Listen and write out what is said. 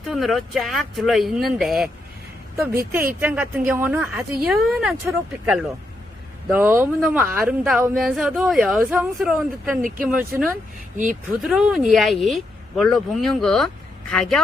톤으로 쫙 둘러 있는데 또 밑에 잎장 같은 경우는 아주 연한 초록 빛깔로 너무너무 아름다우면서도 여성스러운 듯한 느낌을 주는 이 부드러운 이 아이 몰로 복륜금 가격.